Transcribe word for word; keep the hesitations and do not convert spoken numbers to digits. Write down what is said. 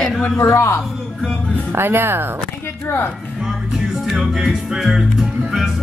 When we're off. I know. And get drunk. Barbecues, tailgates, fairs, and festivals.